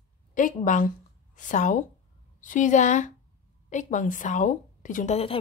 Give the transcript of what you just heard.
X bằng 6. Suy ra x bằng 6 thì chúng ta sẽ thay.